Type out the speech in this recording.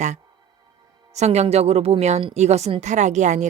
성경적으로 보면 이것은 타락이 아니라